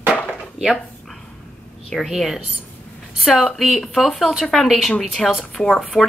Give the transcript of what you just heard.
Yep, here he is. So the Faux Filter Foundation retails for